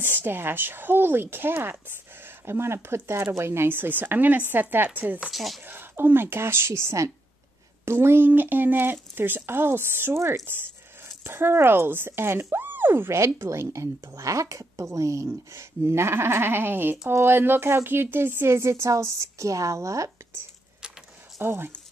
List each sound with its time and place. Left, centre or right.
0.0 s speech: right
5.3 s speech: centre
5.7 s speech: right
8.3 s speech: right
21.4 s speech: right